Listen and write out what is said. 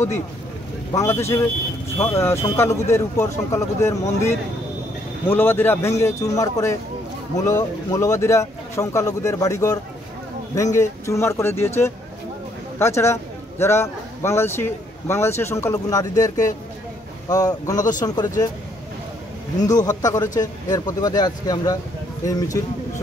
বাংলাদেশের সংখ্যালঘুদের উপর সংখ্যালঘুদের মন্দির মৌলবাদীরা ভেঙে চুরমার করে, মৌলবাদীরা সংখ্যালঘুদের বাড়িঘর ভেঙে চুরমার করে দিয়েছে। তাছাড়া যারা বাংলাদেশের সংখ্যালঘু নারীদেরকে গণধর্ষণ করেছে, হিন্দু হত্যা করেছে, এর প্রতিবাদে আজকে আমরা এই মিছিল।